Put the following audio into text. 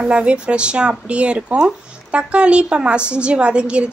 நல்லாவே ஃப்ரெஷ்ஷாக அப்படியே இருக்கும். தக்காளி இப்போ மசிஞ்சு வதங்கிருச்சு.